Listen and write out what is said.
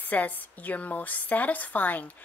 Says your most satisfying.